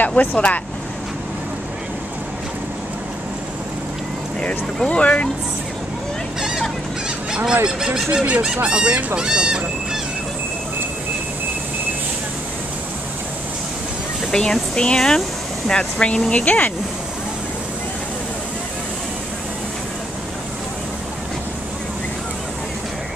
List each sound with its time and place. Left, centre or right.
0.0 s speech: left
4.8 s speech: left
7.2 s honk: centre
7.6 s speech: centre
14.3 s speech: centre; by 16.7 s left